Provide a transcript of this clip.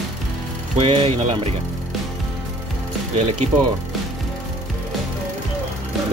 Fue inalámbrica. El equipo.